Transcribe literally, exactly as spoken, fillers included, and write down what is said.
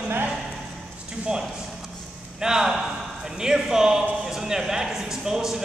The mat, it's two points. Now, a near fall is when their back is exposed to the